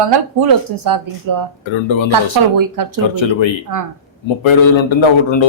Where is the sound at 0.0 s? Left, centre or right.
Right.